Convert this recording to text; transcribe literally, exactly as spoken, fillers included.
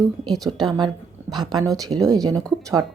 এঁচোড়টা আমার ভাপানো ছিল, এই জন্য খুব ঝট।